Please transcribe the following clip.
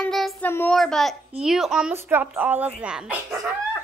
And there's some more, but you almost dropped all of them.